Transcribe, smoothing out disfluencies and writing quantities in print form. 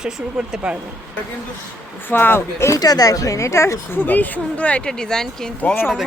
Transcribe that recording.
শুরু করতে পারবেন। ওয়াও, এইটা দেখেন, এটা খুবই সুন্দর একটা ডিজাইন কিন্তু।